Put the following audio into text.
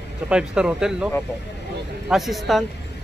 Sa 5-star hotel, no? Opo. Assistant.